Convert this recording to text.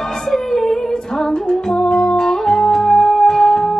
是一场梦。